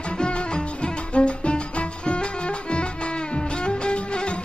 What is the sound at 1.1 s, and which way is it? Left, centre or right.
Music, left.